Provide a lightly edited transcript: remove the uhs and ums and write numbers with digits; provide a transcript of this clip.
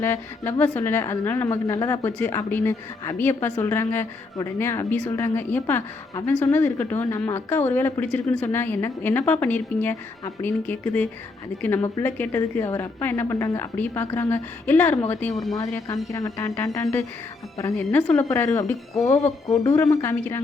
லவ்வை சொல்லலை, அதனால நமக்கு நல்லதாக போச்சு அப்படின்னு அபி அப்பா சொல்கிறாங்க. உடனே அபி சொல்கிறாங்க, ஏப்பா அவன் சொன்னது இருக்கட்டும், நம்ம அக்கா ஒரு வேளை பிடிச்சிருக்குன்னு சொன்னால் என்னப்பா பண்ணியிருப்பீங்க அப்படின்னு கேட்குது. அதுக்கு நம்ம பிள்ளை கேட்டதுக்கு அவர் அப்பா என்ன பண்ணுறாங்க, அப்படியே பார்க்குறாங்க. எல்லார் முகத்தையும் ஒரு மாதிரியாக காமிக்கிறாங்க, டான் டான் டான்ட்டு. அப்புறம் என்ன சொல்ல போகிறாரு அப்படி கோவ கொடூரமாக காமிக்கிறாங்க.